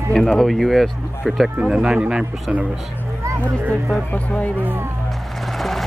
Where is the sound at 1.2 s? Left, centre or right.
Centre.